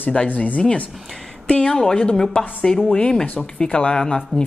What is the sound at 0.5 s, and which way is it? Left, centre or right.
Speech, left.